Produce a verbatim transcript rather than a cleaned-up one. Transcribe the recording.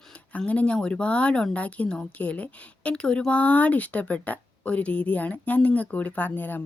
അങ്ങനെ ഞാൻ ഒരുപാട് ഉണ്ടാക്കി നോക്കിയതിൽ എനിക്ക് ഒരുപാട് ഇഷ്ടപ്പെട്ട ഒരു രീതിയാണ് ഞാൻ നിങ്ങൾക്ക് കൂടി പറഞ്ഞുതരാൻ.